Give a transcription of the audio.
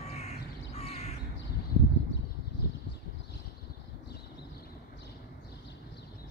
(no speech)